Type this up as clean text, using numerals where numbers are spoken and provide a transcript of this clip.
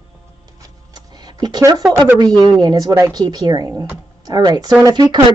Be careful of a reunion is what I keep hearing. All right, so in a three-card